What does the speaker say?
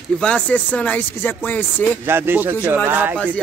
E vai acessando aí se quiser conhecer. Já deixa um pouquinho seu demais da like. Rapaziada.